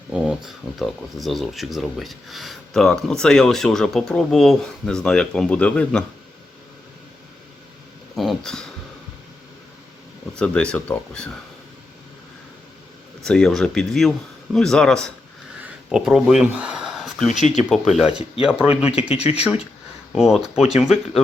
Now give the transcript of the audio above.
От, отак от зазорчик зробити. Так, ну це я ось вже попробував. Не знаю, як вам буде видно. От. Оце десь отак ось. Це я вже підвів. Ну і зараз попробуємо включити і попиляти. Я пройду тільки чуть-чуть, от, потім.